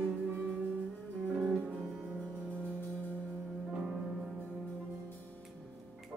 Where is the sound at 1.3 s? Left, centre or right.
Centre.